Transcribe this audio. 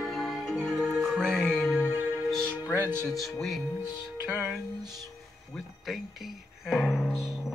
Crane spreads its wings, turns with dainty hands.